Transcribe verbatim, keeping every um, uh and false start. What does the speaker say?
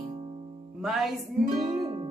Mas ninguém.